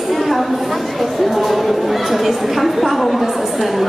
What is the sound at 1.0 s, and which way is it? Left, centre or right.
A woman's voice, centre.